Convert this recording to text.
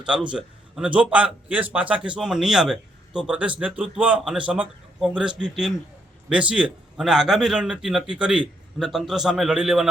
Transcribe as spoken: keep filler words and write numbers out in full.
ચાલુ છે અને જો પા- કેસ પાછા ખેંચવામાં નહીં આવે તો પ્રદેશ નેતૃત્વ અને સમગ્ર કોંગ્રેસની ટીમ બેસી અને આગામી રણનીતિ નક્કી કરી અને તંત્ર સામે લડી લેવાના.